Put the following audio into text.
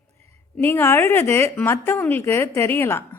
நீங்கள் அழுறது மற்றவங்களுக்கு தெரியலாம்.